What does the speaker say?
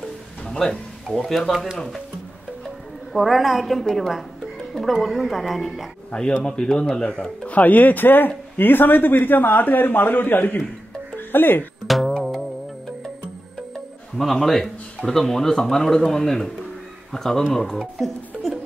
നമ്മളെ copier താത്തിയാണ്. Corona ആയിട്ടും പിരിവാ, ഇവിടെ ഒന്നും തരാനില്ല. അയ്യോ അമ്മ, പിരിവൊന്നുമല്ല കേട്ടോ. അയ്യേ ഛേ, ഈ സമയത്ത് പിരിച്ചാ നാട്ടുകാർ മടലോട്ടി അടിക്കും അല്ലേ? അമ്മ, നമ്മളെ ഇവിടുത്തെ മോനൊരു സമ്മാനം കൊടുക്കാൻ വന്നേണ്. ആ കഥ ഒന്ന് ഓർക്കോ.